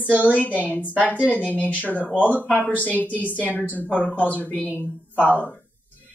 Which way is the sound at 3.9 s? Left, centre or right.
Left.